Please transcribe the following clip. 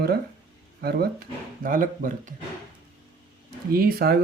164 ಬರುತ್ತೆ. ಈ ಸಾವಿರ.